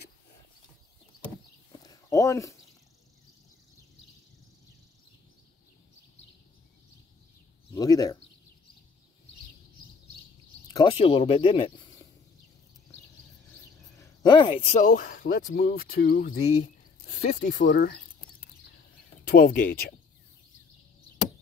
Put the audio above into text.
On. Looky there. Cost you a little bit, didn't it? All right, so let's move to the 50-footer 12 gauge.